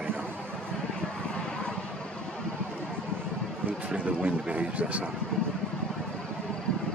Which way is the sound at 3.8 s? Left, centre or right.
Right.